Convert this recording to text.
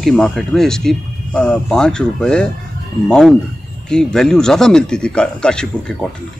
की मार्केट में इसकी 5 रुपये माउंड की वैल्यू ज़्यादा मिलती थी काशीपुर के कॉटन की।